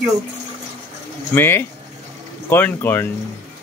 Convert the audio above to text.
Me? Corn corn.